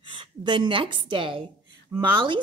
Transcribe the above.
The next day, Molly